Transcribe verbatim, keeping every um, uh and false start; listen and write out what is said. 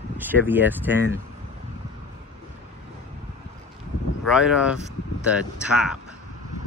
Chevy S ten. Right off the top.